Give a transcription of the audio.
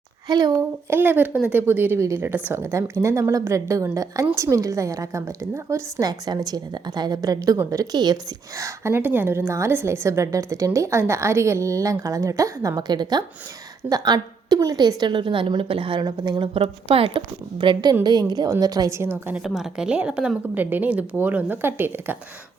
Hello, എല്ലാവർക്കും ഇന്നത്തെ പുതിയൊരു വീഡിയോയിലോട്ട് സ്വാഗതം. ഇന്ന് നമ്മൾ ബ്രെഡ് കൊണ്ട് 5 മിനിറ്റിൽ തയ്യാറാക്കാൻ പറ്റുന്ന ഒരു സ്നാക്സാണ് ചെയ്യുന്നത്. അതായത് ബ്രെഡ് കൊണ്ടൊരു KFC. എന്നിട്ട് ഞാനൊരു 4 സ്ലൈസ് ബ്രെഡ് എടുത്തിട്ടുണ്ട്. അതിന്റെ അരികെല്ലാം കളഞ്ഞിട്ട് നമുക്കെടുക്കാം. ഇത് അടിപൊളി ടേസ്റ്റുള്ളൊരു 4 മണി പലഹാരമാണ്. അപ്പോൾ നിങ്ങൾ ഉറപ്പായിട്ടും ബ്രെഡ് ഉണ്ട് എങ്കിൽ ഒന്ന് ട്രൈ ചെയ്ത് നോക്കാനായിട്ട് മറക്കല്ലേ. അപ്പോൾ നമുക്ക് ബ്രെഡിനെ ഇതുപോലെ ഒന്ന് കട്ട് ചെയ്തെടുക്കാം.